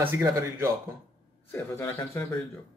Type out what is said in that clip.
La sigla per il gioco? Sì, ho fatto una canzone per il gioco.